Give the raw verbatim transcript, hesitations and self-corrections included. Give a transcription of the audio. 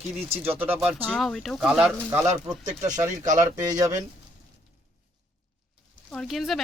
দেখিয়ে দিচ্ছি যতটা পারছি। Wow, এটাও খুব দারুণ। কালার কালার প্রত্যেকটা শাড়ির কালার পেয়ে যাবেন। অর্গেনজা।